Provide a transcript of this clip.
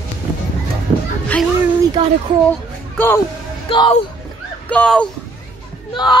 I literally gotta crawl. Go, go, go. No!